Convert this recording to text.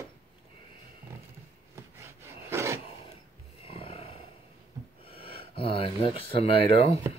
Alright, next tomato.